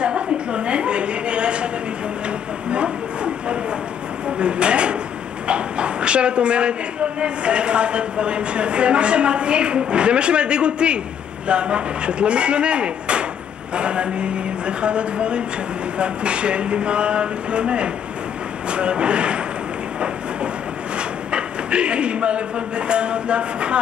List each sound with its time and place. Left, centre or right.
0.0 s a sound: right
4.4 s speech: right
5.5 s dog: right
7.2 s speech: right
21.3 s speech: right